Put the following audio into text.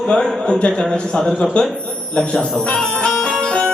गड तुमच्या चरणाशी सादर करतोय, लक्ष असावं.